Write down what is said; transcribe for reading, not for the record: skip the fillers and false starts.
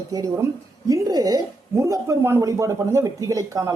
தேடி வரும். இன்று முருகப்பெருமான் வழிபாடு பண்ணுங்க, வெற்றிகளை காணலாம்.